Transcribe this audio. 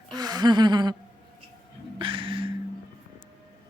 Evet.